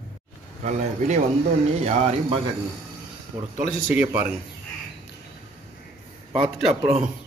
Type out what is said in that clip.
காலைல வெளியே வந்தோடனே யாரையும் பார்க்காதீங்க, ஒரு துளசி செடியை பாருங்கள். பார்த்துட்டு அப்புறம்.